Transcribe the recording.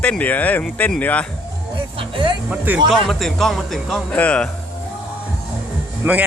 เต้นเดี๋ยวเอ้ยมึงเต้นเดี๋ยววะ มันตื่นกล้องมันตื่นกล้องมันตื่นกล้อง เออ มึงไง